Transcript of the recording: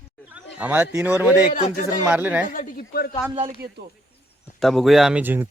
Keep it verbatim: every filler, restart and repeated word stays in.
आम्हाला तीन ओव्हर मध्ये एकोणतीस रन मारले नाही. किप्पर काम झालं की येतो. आता बघूया आम्ही जिंकतो.